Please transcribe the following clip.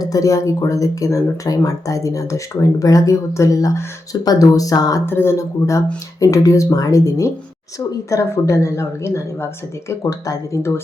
ತರಿಯಾಗಿ ಕೊಡೋದಕ್ಕೆ ನಾನು ಟ್ರೈ ಮಾಡ್ತಾ ಇದ್ದೀನಿ ಆದಷ್ಟು. ಆ್ಯಂಡ್ ಬೆಳಗ್ಗೆ ಹೊತ್ತಲ್ಲೆಲ್ಲ ಸ್ವಲ್ಪ ದೋಸೆ ಆ ಥರದನ್ನು ಕೂಡ ಇಂಟ್ರೊಡ್ಯೂಸ್ ಮಾಡಿದ್ದೀನಿ. ಸೊ ಈ ಥರ ಫುಡ್ಡನ್ನೆಲ್ಲ ಅವಳಿಗೆ ನಾನು ಇವಾಗ ಸದ್ಯಕ್ಕೆ ಕೊಡ್ತಾ ಇದ್ದೀನಿ. ದೋಸೆ.